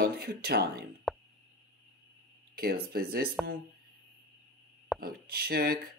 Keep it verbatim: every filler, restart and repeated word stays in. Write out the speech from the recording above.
Don't have time. Okay, let's play this move. Oh, check.